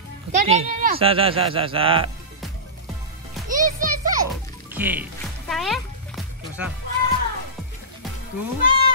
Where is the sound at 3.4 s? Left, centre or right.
Centre.